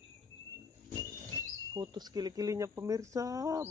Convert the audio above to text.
Putus kili-kilinya pemirsa.